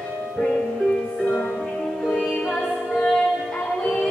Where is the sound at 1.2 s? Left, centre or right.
Left.